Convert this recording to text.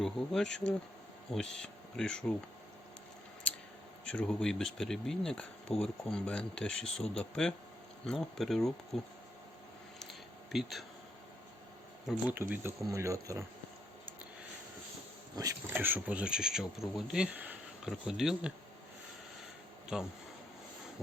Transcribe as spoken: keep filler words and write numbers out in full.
Доброго вечора. Ось прийшов черговий безперебійник Powercom B N T шістсот A P на переробку під роботу від акумулятора. Ось поки що позачищав проводи, крокодили. Там.